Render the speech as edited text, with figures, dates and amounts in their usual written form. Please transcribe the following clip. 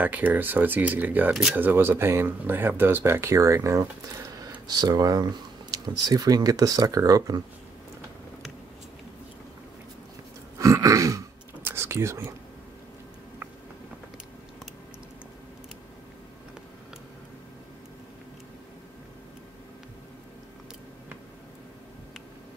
Back here, so it's easy to gut because it was a pain, and I have those back here right now. So let's see if we can get this sucker open. Excuse me.